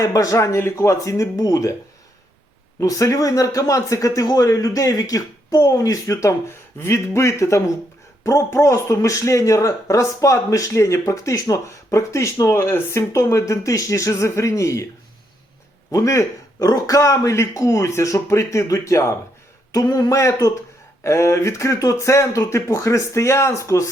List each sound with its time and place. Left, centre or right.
0.0 s speech: left
2.8 s speech: left
15.9 s speech: left
19.7 s speech: left